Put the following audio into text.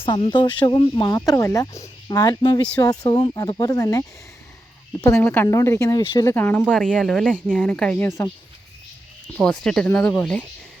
സന്തോഷവും മാത്രമല്ല ആത്മവിശ്വാസവും. അതുപോലെ തന്നെ ഇപ്പോൾ നിങ്ങൾ കണ്ടുകൊണ്ടിരിക്കുന്ന വിഷ്വൽ കാണുമ്പോൾ അറിയാമല്ലോ അല്ലേ, ഞാൻ കഴിഞ്ഞ ദിവസം പോസ്റ്റ് ഇട്ടിരുന്നത് പോലെ.